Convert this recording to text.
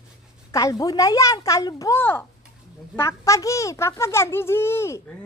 Kalbo na yan, kalbo. Pakpagi, pakpagi, andi ji.